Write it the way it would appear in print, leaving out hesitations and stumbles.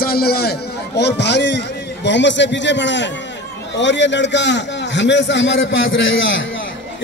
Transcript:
लगाए और भारी बहुमत से विजय बनाए और ये लड़का हमेशा हमारे पास रहेगा।